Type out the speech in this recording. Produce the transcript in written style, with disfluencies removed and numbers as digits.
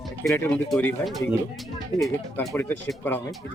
প্লেটের মধ্যে তৈরি হয় এইগুলো, ঠিক আছে? তারপর এটা শেপ করা হয়।